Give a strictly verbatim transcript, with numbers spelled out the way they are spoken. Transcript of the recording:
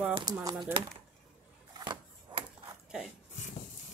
Borrow from my mother. Okay.